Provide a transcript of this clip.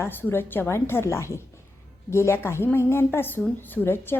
सूरज चव्हाण ठरला आहे. गेल्या काही महिन्यांपासून सूरज.